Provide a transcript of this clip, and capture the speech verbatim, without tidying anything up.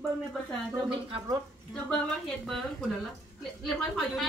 เบิ้งในภาษาเจ้าเบิ้ง ขับรถ เจ้าเบิ้งว่าเฮ็ดเบิ้งคุณน่ะละเรียบร้อยพออยู่